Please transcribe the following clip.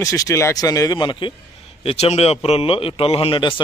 60 lakhs అనేది మనకి HMD అప్రూవల్లో 1200.